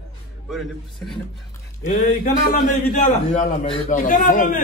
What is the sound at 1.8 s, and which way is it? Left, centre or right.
A man's voice, left.